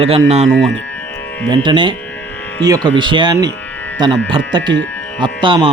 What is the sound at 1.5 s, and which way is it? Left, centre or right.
Speech, centre.